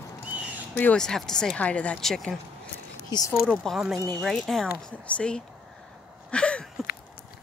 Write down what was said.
We always have to say hi to that chicken. He's photobombing me right now. See?